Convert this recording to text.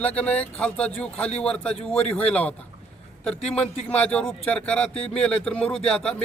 का नाही, खालचा जीव खाली, वरचा जीव वरी व्हायला होता. तर ती म्हणती की माझ्यावर उपचार करा, ते मेलंय तर मरू द्या आता.